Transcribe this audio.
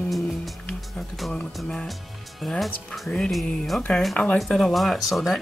I forgot to go in with the matte. That's pretty. Okay, I like that a lot. So that